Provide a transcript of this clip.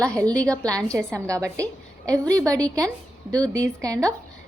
హెల్దీగా ప్లాన్ చేసాం కాబట్టి everybody can do these kind of.